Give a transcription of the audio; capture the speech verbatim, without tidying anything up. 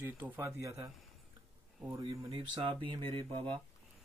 तोहफ़ा दिया था। और ये मुनीब साहब भी हैं मेरे बाबा।